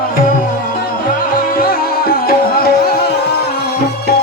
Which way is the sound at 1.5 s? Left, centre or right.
Left.